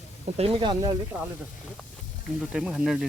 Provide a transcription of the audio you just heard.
ಒಂದು ಟೈಮಿಗೆ 12 litre ಹಾಲಿದೆ sir. ಒಂದು ಟೈಮಿಗೆ 12.